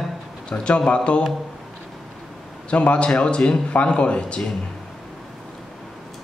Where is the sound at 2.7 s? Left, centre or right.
Left.